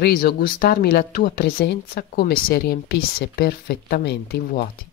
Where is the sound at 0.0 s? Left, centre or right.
Left.